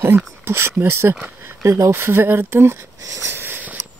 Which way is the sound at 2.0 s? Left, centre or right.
Right.